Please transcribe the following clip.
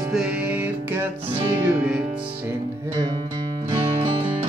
They've got cigarettes in hell.